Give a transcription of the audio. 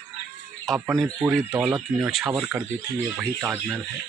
अपनी पूरी दौलत न्यौछावर कर दी थी, ये वही ताजमहल है।